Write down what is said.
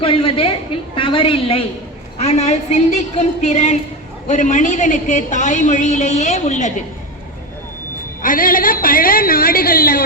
கொள்வது தவறில்லை. ஆனால் சிந்திக்கும் திறன் ஒரு மனிதனுக்கு தாய்மொழியிலேயே உள்ளது. அதனாலதான் பல நாடுகள்ல.